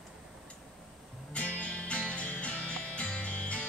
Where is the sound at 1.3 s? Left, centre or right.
Left.